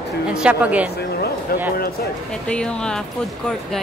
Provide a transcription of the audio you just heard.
And shop again. Saint Laurent without going outside. Ito yung food court, guys.